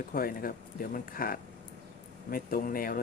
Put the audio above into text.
ค่อยๆนะครับ เดี๋ยวมันขาด ไม่ตรงแนว